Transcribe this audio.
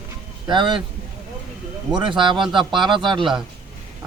त्यावेळेस मोरे साहेबांचा पारा चढला.